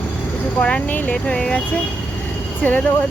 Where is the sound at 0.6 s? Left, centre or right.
Centre.